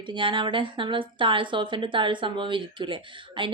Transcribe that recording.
ഞാനവിടെ നമ്മൾ താഴെ സോഫേന്റെ താഴെ സംഭവം ഇരിക്കൂലേ, അതിന്റെ.